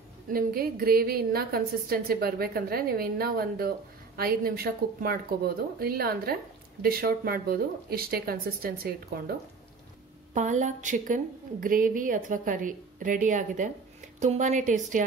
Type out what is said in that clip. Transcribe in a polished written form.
ನಿಮಗೆ ಗ್ರೇವಿ ಇನ್ನೂ ಕನ್ಸಿಸ್ಟೆನ್ಸಿ ಬರಬೇಕಂದ್ರೆ ನೀವು ಇನ್ನೂ ಒಂದು 5 ನಿಮಿಷ ಕುಕ್ ಮಾಡ್ಕೋಬೋದು, ಇಲ್ಲ ಅಂದರೆ ಡಿಶ್ ಔಟ್ ಮಾಡ್ಬೋದು ಇಷ್ಟೇ ಕನ್ಸಿಸ್ಟೆನ್ಸಿ ಇಟ್ಕೊಂಡು. ಪಾಲಕ್ ಚಿಕನ್ ಗ್ರೇವಿ ಅಥವಾ ಕರಿ ರೆಡಿ ಆಗಿದೆ. ತುಂಬಾ ಟೇಸ್ಟಿ.